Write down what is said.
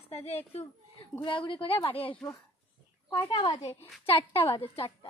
রাস্তা যে একটু ঘোরাঘুরি করে বাড়ি আসবো। কয়টা বাজে? 4টা বাজে, 4টা।